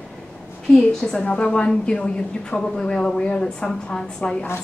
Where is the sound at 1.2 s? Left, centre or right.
Left.